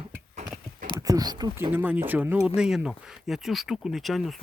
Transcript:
Цю штуки нема нічого. Ну, одне є но. Я цю штуку нечайно.